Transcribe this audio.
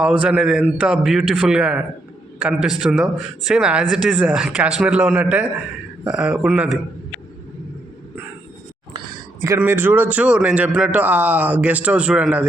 House అనేది ఎంత బ్యూటిఫుల్గా కనిపిస్తుందో, same as it is కాశ్మీర్లో ఉన్నట్టే ఉన్నది. ఇక్కడ మీరు చూడొచ్చు, నేను చెప్పినట్టు ఆ గెస్ట్ హౌస్ చూడండి అది.